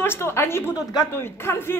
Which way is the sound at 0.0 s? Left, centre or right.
Left.